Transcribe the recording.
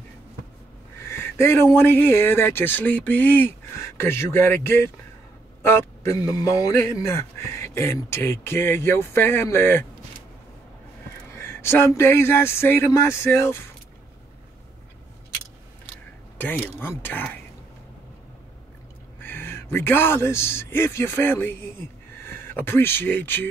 They don't want to hear that you're sleepy, because you got to get up in the morning and take care of your family. Some days I say to myself, damn, I'm tired. Regardless if your family appreciates you.